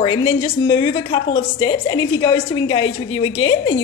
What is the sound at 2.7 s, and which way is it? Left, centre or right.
Speech, left.